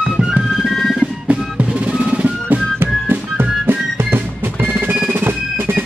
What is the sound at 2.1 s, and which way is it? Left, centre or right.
Music, right.